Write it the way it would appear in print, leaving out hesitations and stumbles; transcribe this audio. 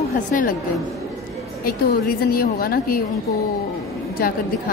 हंसने लग गए। एक तो रीज़न ये होगा ना कि उनको जाकर दिखा।